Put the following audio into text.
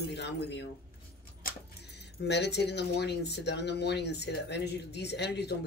Belong with you. Meditate in the morning and sit down in the morning and say that energy, these energies don't